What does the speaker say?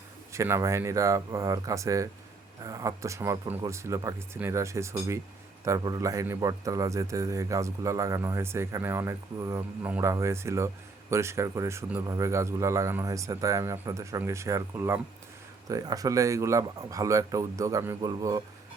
সেনাবাহিনীরা কাছে আত্মসমর্পণ করছিল পাকিস্তানিরা, সেই ছবি। তারপরে লাহিনী বটতলা যেতে যে গাছগুলা লাগানো হয়েছে, এখানে অনেক নোংরা হয়েছিল, পরিষ্কার করে সুন্দরভাবে গাছগুলা লাগানো হয়েছে, তাই আমি আপনাদের সঙ্গে শেয়ার করলাম। তো আসলে এগুলা ভালো একটা উদ্যোগ, আমি বলবো।